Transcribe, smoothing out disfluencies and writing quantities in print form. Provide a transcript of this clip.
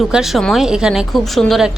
ঢোকার সময় এখানে খুব সুন্দর একটা